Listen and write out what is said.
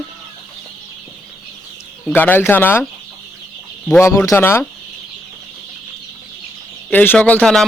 ঘাটাইল থানা, ভুয়াপুর থানা, এই সকল থানা।